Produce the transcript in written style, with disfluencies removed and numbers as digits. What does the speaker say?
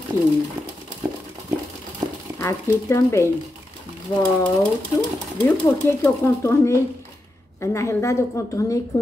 Aqui também. Volto. Viu por que que eu contornei? Na realidade, eu contornei com